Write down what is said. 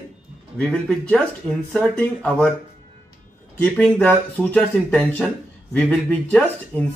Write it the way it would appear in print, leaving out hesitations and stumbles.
We will be just inserting our, keeping the sutures in tension, we will be just